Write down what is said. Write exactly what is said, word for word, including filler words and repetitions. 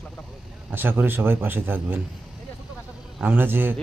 আশা করি সবাই পাশে থাকবেন। আমরা যে।